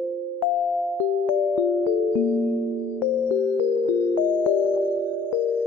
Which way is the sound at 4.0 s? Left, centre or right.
Left.